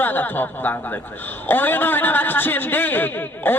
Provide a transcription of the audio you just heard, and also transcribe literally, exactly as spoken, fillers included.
Burada toplandık. Oyun oynamak için değil.